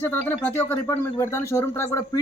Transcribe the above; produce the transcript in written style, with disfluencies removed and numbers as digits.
తర్వాతనే ప్రతి ఒక్క రిపోర్ట్ మీకు పెడతాను. షోరూమ్ ట్రాక్ కూడా.